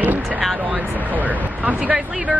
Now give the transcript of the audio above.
To add on some color. Talk to you guys later.